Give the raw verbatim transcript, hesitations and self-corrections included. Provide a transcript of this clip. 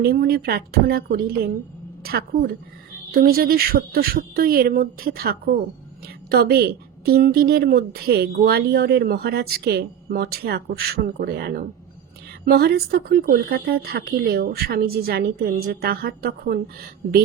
মনে মনে প্রার্থনা করিলেন, ঠাকুর, তুমি যদি সত্য সত্যই এর মধ্যে থাকো, তবে তিন দিনের মধ্যে গোয়ালিয়রের মহারাজকে মঠে আকর্ষণ করে আনো। মহারাজ তখন কলকাতায় থাকিলেও স্বামীজি জানিতেন যে তাহার তখন।